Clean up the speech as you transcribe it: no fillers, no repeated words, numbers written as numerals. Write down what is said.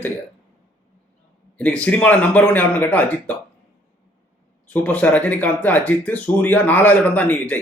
தெரியாது. இன்னைக்கு சினிமாவில் நம்பர் 1 யாருன்னு கேட்டால் அஜித் தான். சூப்பர் ஸ்டார் ரஜினிகாந்த், அஜித், சூர்யா, நாலாவது இடம் தான் நீ விஜய்.